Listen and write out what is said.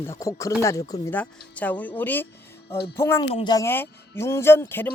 곧 그런 날일 겁니다. 자, 우리 봉황농장의 융전.